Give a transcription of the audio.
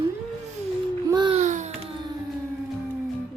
Ma.